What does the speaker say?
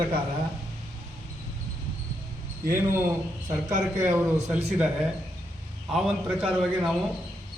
ಪ್ರಕಾರ ಏನು ಸರ್ಕಾರಕ್ಕೆ ಅವರು ಸಲ್ಲಿಸಿದ್ದಾರೆ, ಆ ಒಂದು ಪ್ರಕಾರವಾಗಿ ನಾವು.